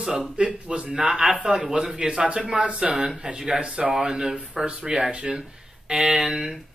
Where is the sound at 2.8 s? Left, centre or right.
Centre.